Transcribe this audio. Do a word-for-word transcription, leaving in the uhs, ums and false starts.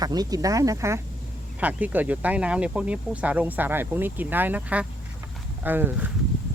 ผักนี้กินได้นะคะ ผักที่เกิดอยู่ใต้น้ำเนี่ยพวกนี้พวกสารงสาหร่ายพวกนี้กินได้นะคะ เออ